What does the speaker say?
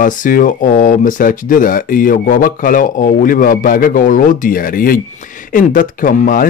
Si oo masaajidada iyo goobo kale oo weliba baagaga oo loo diyaariyey in dadka maalin.